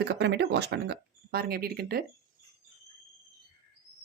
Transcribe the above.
அதுக்கப்புறமேட்டு வாஷ் பண்ணுங்கள். பாருங்கள் எப்படி இருக்குன்ட்டு.